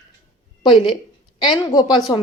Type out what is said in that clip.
पहिले एन. गोपालस्वामी.